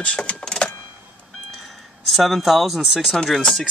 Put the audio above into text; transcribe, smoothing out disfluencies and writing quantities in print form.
7,660.